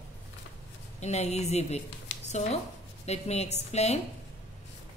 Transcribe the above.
in an easy way. So let me explain.